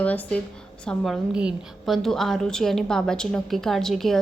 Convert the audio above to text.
व्यवस्थित सांभाळून घेईन. पण तू आरूची आणि बाबाची नक्की काळजी घे.